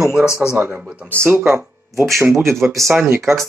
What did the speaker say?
Мы рассказали об этом. Ссылка, в общем, будет в описании, как.